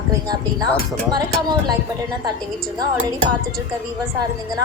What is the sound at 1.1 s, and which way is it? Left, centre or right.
Speech, centre.